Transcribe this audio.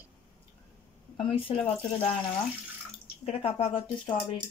මම ඉස්සෙල්ලා වතුර දානවා. ඒකට කපාගත්තු ස්ට්‍රෝබෙරි.